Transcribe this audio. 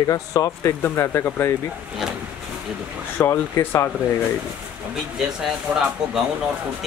Soft एकदम रहता है कपड़ा, ये भी ये दुपट्टा शॉल के साथ रहेगा ये भी। अभी जैसा है थोड़ा आपको गाउन और कुर्ती।